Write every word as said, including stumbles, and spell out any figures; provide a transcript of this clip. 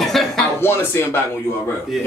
I want to see him back on U R L. Yeah.